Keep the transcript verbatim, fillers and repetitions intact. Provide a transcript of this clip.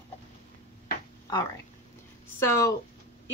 All right, so